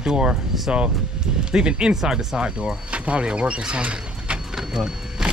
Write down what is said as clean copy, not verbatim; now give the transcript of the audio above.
Door, so leaving inside the side door. Probably at work or something. But.